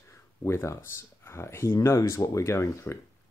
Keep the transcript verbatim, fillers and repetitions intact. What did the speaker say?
with us. Uh, he knows what we're going through.